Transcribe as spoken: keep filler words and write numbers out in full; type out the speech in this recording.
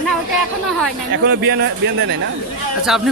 না, ওটা এখনো হয় না। এখনো বিয়ান বিয়ান দেয় নাই না? আচ্ছা, আপনি।